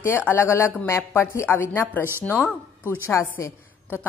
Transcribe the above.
તે અલગ અલગ મેપ પરથી આવી રીતના પ્રશ્નો પૂછાશે. તો.